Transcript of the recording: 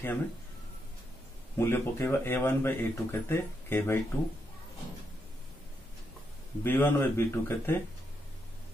ଆମେ ମୂଲ୍ୟ ପକେଇବା। A1 by A2 କେତେ? K by 2। B1 by B2 କେତେ?